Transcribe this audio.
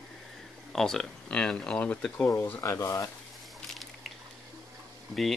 Also, and along with the corals, I bought B.